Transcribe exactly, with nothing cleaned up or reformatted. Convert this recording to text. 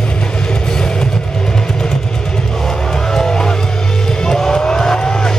(no speech)